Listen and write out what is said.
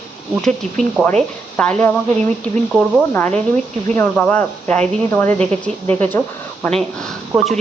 উঠে টিফিন করে তাহলে আমাকে রিমির টিফিন করবো, নাহলে রিমির টিফিন ওর বাবা প্রায় দিনই তোমাদের দেখেছো, মানে কচুরি।